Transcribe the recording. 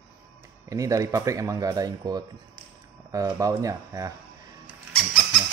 Ini dari pabrik emang nggak ada include bautnya ya. Mantapnya.